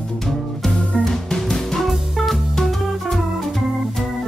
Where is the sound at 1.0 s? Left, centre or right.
Centre.